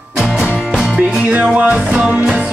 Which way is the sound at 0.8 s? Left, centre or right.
Right.